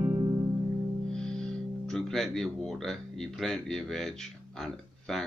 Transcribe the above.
Drink plenty of water, eat plenty of veg, and thank.